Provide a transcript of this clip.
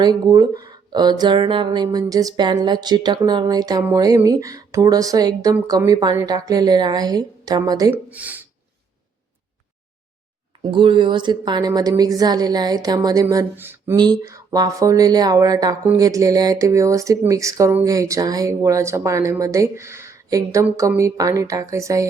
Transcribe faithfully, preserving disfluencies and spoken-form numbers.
गूळ जळणार नाही, म्हणजेच पॅनला चिटकणार नाही. त्यामुळे मी थोडंसं एकदम कमी पाणी टाकलेलं आहे. त्यामध्ये गूळ व्यवस्थित पाण्यामध्ये मिक्स झालेला आहे. त्यामध्ये मग मी वाफवलेले आवळा टाकून घेतलेले आहे. ते व्यवस्थित मिक्स करून घ्यायचे आहे. गुळाच्या पाण्यामध्ये एकदम कमी पाणी टाकायचं आहे.